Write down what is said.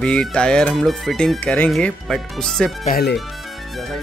अभी टायर हम लोग फिटिंग करेंगे, बट उससे पहले जैसा।